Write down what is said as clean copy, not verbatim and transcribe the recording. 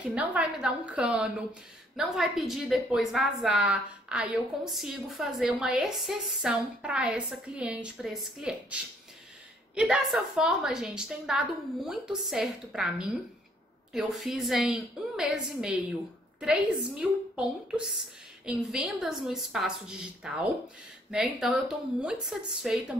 Que não vai me dar um cano, não vai pedir depois vazar, aí eu consigo fazer uma exceção para essa cliente, para esse cliente. E dessa forma, gente, tem dado muito certo para mim. Eu fiz em um mês e meio 3 mil pontos em vendas no espaço digital, né? Então eu tô muito satisfeita.